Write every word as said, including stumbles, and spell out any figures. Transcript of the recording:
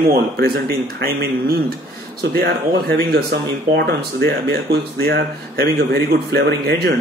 Present in thyme and mint. So they are all having uh, some importance. They are, they are having a very good flavoring agent.